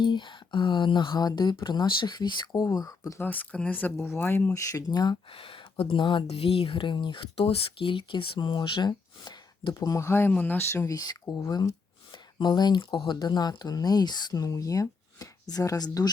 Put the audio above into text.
І нагадую про наших військових. Будь ласка, не забуваємо щодня 1-2 гривні, хто скільки зможе. Допомагаємо нашим військовим. Маленького донату не існує. Зараз дуже